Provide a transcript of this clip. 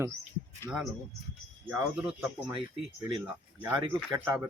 ನಾನು ಯಾವುದೂ ತಪ್ಪು ಮಾಹಿತಿ ಹೇಳಿಲ್ಲ. ಯಾರಿಗೂ ಕೆಟ್ಟ ಆಗಬೇಕು.